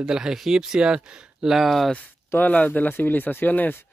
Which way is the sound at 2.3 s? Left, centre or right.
Left.